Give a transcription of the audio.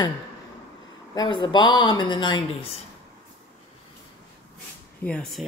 That was the bomb in the 90s. Yeah, see,